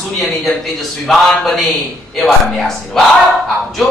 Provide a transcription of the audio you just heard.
સૂર્યની જેમ તેજસ્વીવાન બને એવા એમને આશીર્વાદ આપજો.